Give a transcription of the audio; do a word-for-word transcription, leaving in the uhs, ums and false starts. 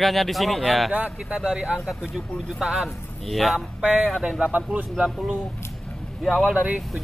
Harganya di sini ya. Harga kita dari angka tujuh puluh jutaan iya. Sampai ada yang delapan puluh, sembilan puluh. Di awal dari